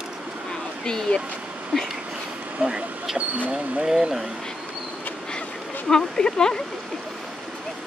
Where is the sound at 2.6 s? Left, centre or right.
Right.